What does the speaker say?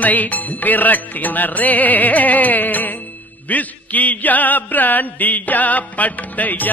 விரட்டினரே. விஸ்கியா பிராண்டியா பட்டையா.